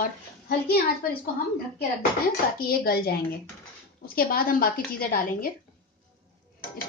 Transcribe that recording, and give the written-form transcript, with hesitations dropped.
और हल्की आंच पर इसको हम ढक के रख देते हैं ताकि ये गल जाएंगे। उसके बाद हम बाकी चीज़ें डालेंगे।